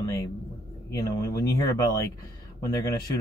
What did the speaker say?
When you hear about like when they're going to shoot.